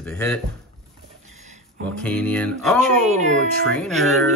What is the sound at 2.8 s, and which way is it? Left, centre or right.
Speech, right.